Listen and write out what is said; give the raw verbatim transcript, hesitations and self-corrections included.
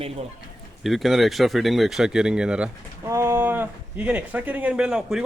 ಮೇಲ್ಗಳು. ಇದಕ್ಕೇನಾರ extra feeding, extra caring ಏನಾರ? ಈಗೇನು extra caring ಏನು ಬೇಡ. ನಾವು ಕುರಿ.